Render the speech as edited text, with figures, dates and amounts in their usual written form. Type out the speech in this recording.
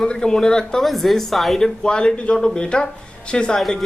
আমাদেরকে মনে রাখতে হবে যে সাইটের কোয়ালিটি যত বেটার সেই সাইটে।